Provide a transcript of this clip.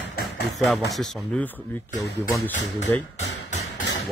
de faire avancer son œuvre, lui qui est au devant de ce réveil.